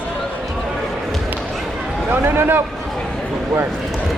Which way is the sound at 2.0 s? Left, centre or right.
Right.